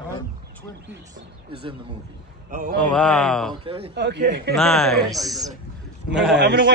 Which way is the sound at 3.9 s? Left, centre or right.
Right.